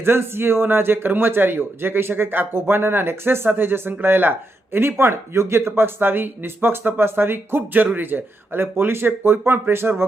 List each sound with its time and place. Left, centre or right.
0.0 s a man's voice: right